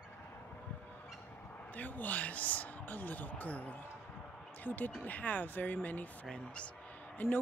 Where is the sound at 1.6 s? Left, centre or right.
Left.